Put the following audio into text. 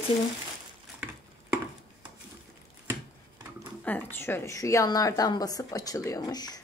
Evet, şöyle şu yanlardan basıp açılıyormuş.